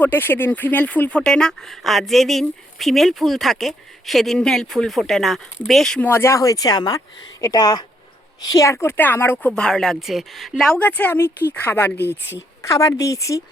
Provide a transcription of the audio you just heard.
ফোটে সেদিন ফিমেল ফুল ফোটে না, আর যেদিন ফিমেল ফুল থাকে সেদিন মেল ফুল ফোটে না। বেশ মজা হয়েছে আমার, এটা শেয়ার করতে আমারও খুব ভালো লাগছে। লাউ গাছে আমি কি খাবার দিয়েছি? খাবার দিয়েছি।